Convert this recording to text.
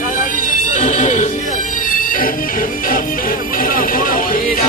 Canalizem suas energias. Muita fé, muito amor.